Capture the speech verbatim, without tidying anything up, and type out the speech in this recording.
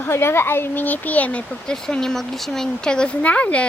Alkoholowe, ale my nie pijemy, po prostu nie mogliśmy niczego znaleźć.